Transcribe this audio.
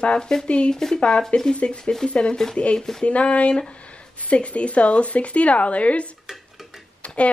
5, 50, 55, 56, 57, 58, 59, 60. So $60. And